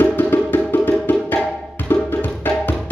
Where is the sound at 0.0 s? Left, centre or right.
Left.